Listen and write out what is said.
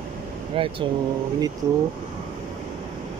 Alright, so we need to